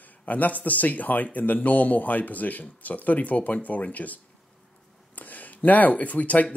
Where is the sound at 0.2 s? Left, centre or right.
Left.